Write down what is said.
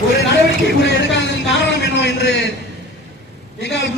ஒரு நடவடிக்கை கூட எடுக்காததன் காரணம் என்ன என்று எங்களால்.